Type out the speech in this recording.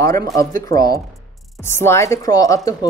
Bottom of the crawl, slide the crawl up the hook.